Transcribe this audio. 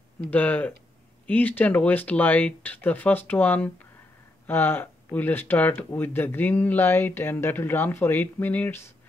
The east and west light, the first one will start with the green light and that will run for 8 minutes.